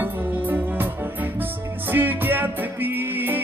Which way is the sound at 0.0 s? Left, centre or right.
Right.